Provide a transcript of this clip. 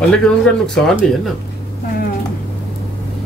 लेकिन उनका नुकसान नहीं है ना। हाँ।